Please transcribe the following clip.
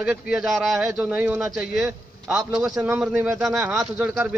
Target किया जा रहा है, जो नहीं होना चाहिए। आप लोगों से नम्र निवेदन है, हाथ जोड़कर।